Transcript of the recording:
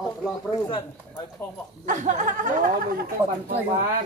ឡព្រឹង ហើយផុសមក អូ មកទៅបានផុសបាន។